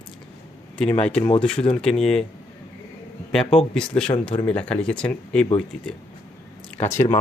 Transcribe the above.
তিনি মাইকেল মধুসূদনকে নিয়ে ব্যাপক বিশ্লেষণধর্মী লেখা লিখেছেন এই বইটিতে। কাছের।